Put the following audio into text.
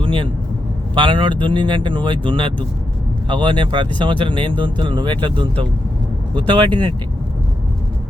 Union పలానోడు దున్నిందంటే నువ్వై దున్నద్దు. అగో నేను ప్రతి సంవత్సరం నేను దున్నుతున్నా, నువ్వెట్లా దున్నుతావు? గుత్తపట్టినట్టే.